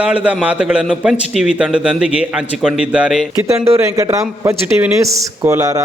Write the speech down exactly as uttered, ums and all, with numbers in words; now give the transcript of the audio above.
ಮಾತುಗಳನ್ನು punch TV ತಂಡದೊಂದಿಗೆ ಹಂಚಿಕೊಂಡಿದ್ದಾರೆ. Kittandur Venkatram, punch TV news, Kolar.